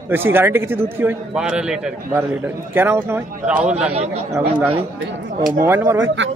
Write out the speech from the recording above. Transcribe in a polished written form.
तो इसकी गारंटी कितनी दूध की भाई? 12 लीटर की। 12 लीटर। क्या नाम अपना भाई? राहुल दांगी। राहुल दांगी। और मोबाइल नंबर भाई?